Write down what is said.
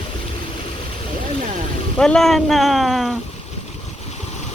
Wala na. Wala na.